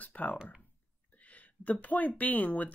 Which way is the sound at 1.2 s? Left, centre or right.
Left.